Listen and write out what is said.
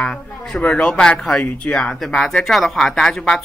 是不是 rollback 语句啊？对吧？在这儿的话，大家就把。